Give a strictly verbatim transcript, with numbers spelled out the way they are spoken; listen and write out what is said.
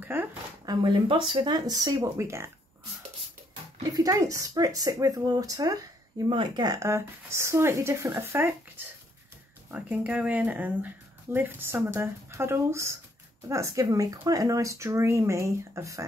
And we'll emboss with that and see what we get. If you don't spritz it with water, you might get a slightly different effect. I can go in and lift some of the puddles, but that's given me quite a nice dreamy effect.